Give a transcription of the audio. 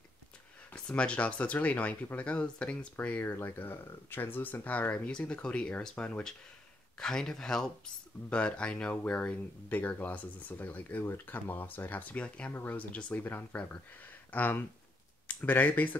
smudged off, so it's really annoying. People are like, oh, setting spray or like a translucent powder. I'm using the Coty Airspun, which kind of helps, but I know wearing bigger glasses and stuff like it would come off, so I'd have to be like Amber Rose and just leave it on forever. But I basically